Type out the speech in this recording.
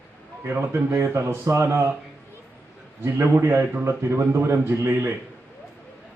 കേരളത്തിന്റെ തലസ്ഥാന ജില്ല കൂടിയായിട്ടുള്ള തിരുവനന്തപുരം ജില്ലയിലെ.